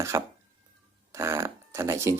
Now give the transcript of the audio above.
นะครับ ถ้าท่านใดชื่น